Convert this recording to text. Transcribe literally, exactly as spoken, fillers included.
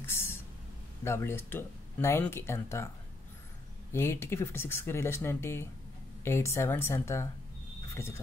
Six double is to నైన్కి ఎంత? ఎయిట్కి ఫిఫ్టీ సిక్స్కి రిలేషన్ ఏంటి? ఎయిట్ సెవెన్స్ ఎంత? Fifty six.